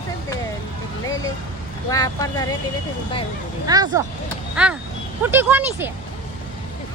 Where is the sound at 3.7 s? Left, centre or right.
Centre.